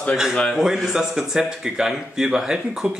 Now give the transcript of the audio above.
Bäckerei. Wohin ist das Rezept gegangen? Wir behalten Cookie.